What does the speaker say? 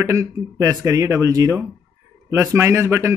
Button press करिए 00, plus minus button.